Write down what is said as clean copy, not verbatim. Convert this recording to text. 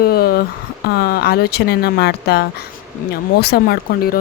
ಆಲೋಚನೆಯನ್ನು ಮಾಡ್ತಾ ಮೋಸ ಮಾಡ್ಕೊಂಡಿರೋ.